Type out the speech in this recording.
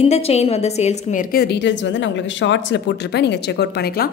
இந்த செயின் வந்து சேல்ஸ்க்குமே இருக்குது. இது டீட்டெயில்ஸ் வந்து நான் உங்களுக்கு ஷார்ட்ஸில் போட்டிருப்பேன், நீங்கள் செக் அவுட் பண்ணிக்கலாம்.